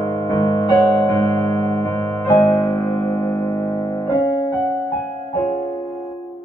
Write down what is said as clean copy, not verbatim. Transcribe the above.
(no speech)